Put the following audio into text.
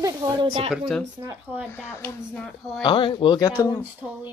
Bit harder. That So put it down. one's not hard. That one's not hard. All right, we'll get them. That one's totally.